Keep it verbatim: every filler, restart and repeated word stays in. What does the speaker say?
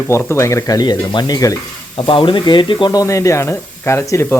പുറത്ത് ഭയങ്കര കളിയായിരുന്നു, മണ്ണി കളി. അപ്പോൾ അവിടുന്ന് കയറ്റി കൊണ്ടുവന്നതിന്റെയാണ് കരച്ചിലിപ്പോൾ.